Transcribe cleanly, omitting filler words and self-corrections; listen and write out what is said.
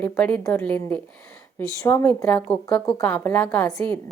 పడి దొర్లింది. విశ్వామిత్ర కుక్కకు కాపలా కాసి.